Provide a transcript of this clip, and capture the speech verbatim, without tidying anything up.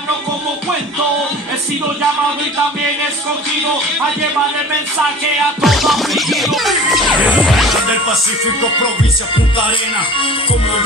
No como cuento, he sido llamado y también escogido a llevar el mensaje a todo afligido. Del Pacífico, provincia Punta Arena, como.